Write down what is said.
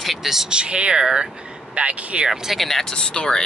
Take this chair back here. I'm taking that to storage.